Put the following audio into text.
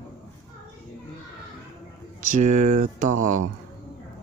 知道。